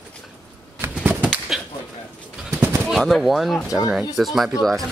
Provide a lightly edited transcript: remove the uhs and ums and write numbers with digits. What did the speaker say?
On the 1-7 rank, this might be the last.